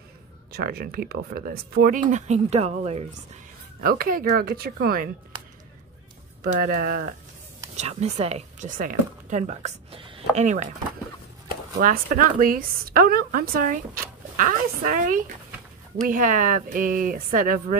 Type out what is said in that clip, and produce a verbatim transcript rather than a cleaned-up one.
Charging people for this. forty-nine dollars. Okay, girl, get your coin. But, uh, shop Miss A. Just saying. ten bucks. Anyway, last but not least. Oh, no, I'm sorry. I'm sorry. We have a set of